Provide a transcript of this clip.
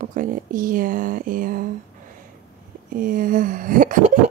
Pokoknya iya.